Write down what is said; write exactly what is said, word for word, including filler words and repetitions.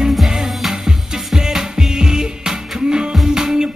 Just let it be. Come on and bring your